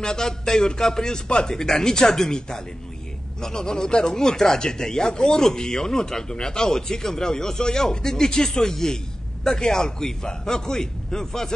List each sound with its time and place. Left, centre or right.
0.0 s speech: centre